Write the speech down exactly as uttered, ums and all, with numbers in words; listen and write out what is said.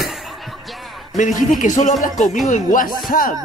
Me dijiste que solo hablas conmigo en WhatsApp.